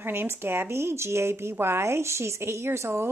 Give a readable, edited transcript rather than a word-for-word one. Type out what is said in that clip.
Her name's Gaby, Gaby. She's 8 years old.